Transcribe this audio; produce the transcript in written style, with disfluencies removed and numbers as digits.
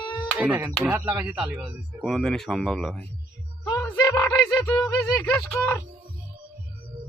এই দেখেন, দুই হাত লাগাইছি তালি বাজিছে। কোনোদিনই সম্ভব না ভাই। তোকে যে পাঠাইছে তুই ওকে জিজ্ঞেস কর।